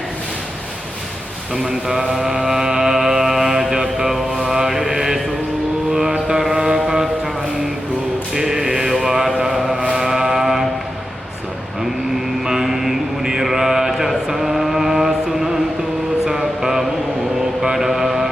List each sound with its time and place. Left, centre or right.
1.9 s mantra: centre
8.3 s mantra: centre
9.9 s a sound: centre
12.5 s mantra: centre
16.3 s a sound: centre
17.6 s mantra: centre